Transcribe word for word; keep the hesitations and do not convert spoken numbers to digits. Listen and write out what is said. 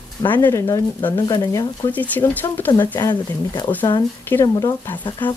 마늘을 넣, 넣는 거는요, 굳이 지금 처음부터 넣지 않아도 됩니다. 우선 기름으로 바삭하고.